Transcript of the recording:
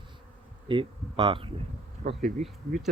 І пахне. Трохи вітер.